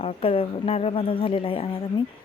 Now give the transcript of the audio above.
नारळ बांधून झालेला आहे आणि आता मी.